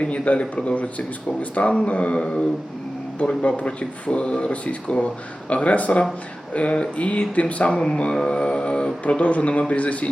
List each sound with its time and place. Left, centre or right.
0.0 s speech: left
1.7 s speech: left